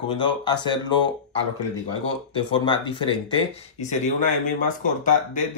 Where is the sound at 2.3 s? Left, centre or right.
Centre.